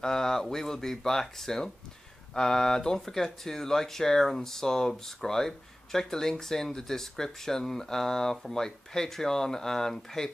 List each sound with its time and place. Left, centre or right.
0.0 s speech: centre